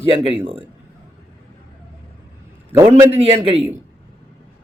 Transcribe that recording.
ചെയ്യാൻ കഴിയുന്നത്? ഗവൺമെൻറ്റിന് ചെയ്യാൻ കഴിയും.